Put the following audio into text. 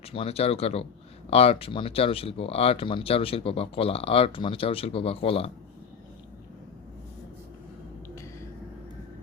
মানে চারুকারু। আর্ট মানে চারুশিল্প। আর্ট মানে চারুশিল্প বা কলা। আর্ট মানে চারুশিল্প বা কলা।